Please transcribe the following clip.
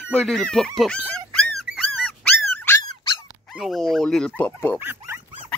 My little pup pups. Oh, little pup pup.